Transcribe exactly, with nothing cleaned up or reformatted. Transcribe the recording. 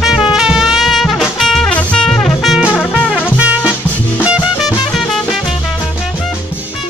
(no speech)